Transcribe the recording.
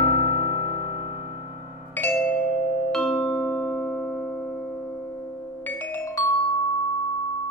(no speech)